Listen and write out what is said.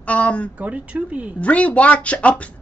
Go to Tubi. Rewatch Up.